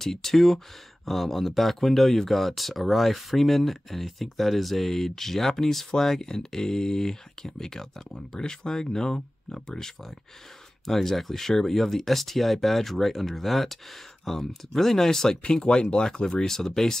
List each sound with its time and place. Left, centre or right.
0.0 s speech: centre